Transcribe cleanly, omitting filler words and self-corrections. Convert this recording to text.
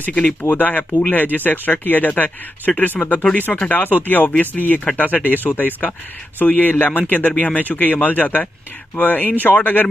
Basically पौधा है, फूल है जिसे एक्सट्रैक्ट किया जाता है। सिट्रस मतलब थोड़ी इसमें खटास होती है, ऑब्वियसली ये खट्टा सा टेस्ट होता है इसका। सो ये लेमन के अंदर भी हमें चूंकि ये मिल जाता है। इन शॉर्ट अगर।